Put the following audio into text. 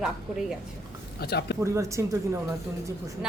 রাগ করেই গেছে। আচ্ছা, আপনার পরিবার চিনত কিনা ওনাকে, উনি যে প্রশ্ন?